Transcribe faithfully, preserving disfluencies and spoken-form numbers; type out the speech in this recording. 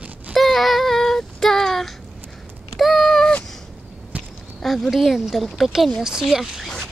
Ta, ta, ta. Abriendo el pequeño cierre.